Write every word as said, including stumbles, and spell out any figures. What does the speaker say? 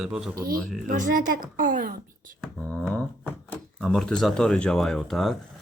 Po co podnosić? Można tak o robić. O. Amortyzatory działają, tak?